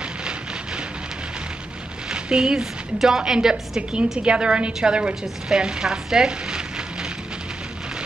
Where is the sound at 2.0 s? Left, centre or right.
Centre.